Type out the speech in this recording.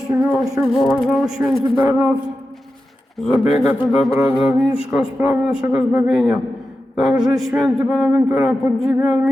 Miłością woła znowu święty Bernard. Zabiega to dobra odlewniczka o sprawy naszego zbawienia. Także i święty Bonaventura podziwia.